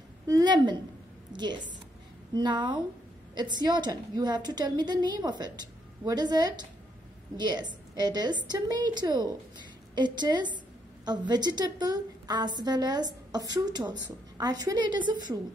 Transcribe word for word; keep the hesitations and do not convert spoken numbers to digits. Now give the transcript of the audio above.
Lemon. Yes. Now it's your turn. You have to tell me the name of it. What is it? Yes, it is tomato. It is a vegetable as well as a fruit also. Actually, it is a fruit.